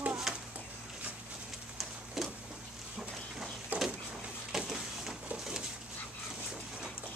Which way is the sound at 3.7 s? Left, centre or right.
Right.